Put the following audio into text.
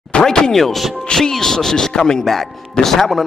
Breaking news, Jesus is coming back. This happened on